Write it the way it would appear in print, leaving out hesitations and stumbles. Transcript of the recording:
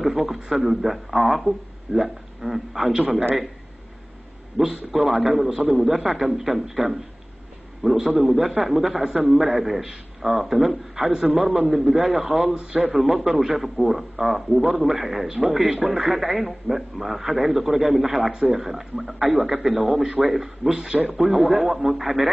في موقف التسلل ده اعاقه؟ لا. هنشوفها من اهي. بص الكره معدية من قصاد المدافع، كمل كمل كمل، من قصاد المدافع، المدافع أساسا ما لعبهاش. تمام. حارس المرمى من البداية خالص شايف المصدر وشايف الكورة. وبرده ما لحقهاش. ممكن يكون خد عينه. ما خد عينه، ده الكورة جاية من الناحية العكسيه يا خالد. أيوه يا كابتن، لو هو مش واقف. بص شايف كل ده هو.